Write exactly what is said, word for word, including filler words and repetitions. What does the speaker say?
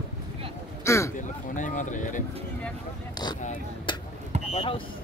त्यसले फोनै मात्र हेऱ्यो।